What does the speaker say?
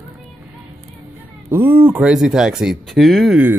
Ooh, Crazy Taxi 2.